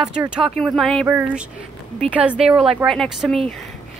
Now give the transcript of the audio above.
After talking with my neighbors, because they were like right next to me.